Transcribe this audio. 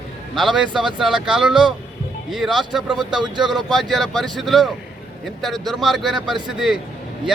40 సంవత్సరాల కాలంలో ఈ రాష్ట్ర ప్రభుత్వ ఉద్యోగుల ఉపాధ్యాయుల పరిస్థితులు ఇంతటి దుర్మార్గమైన పరిస్థితి.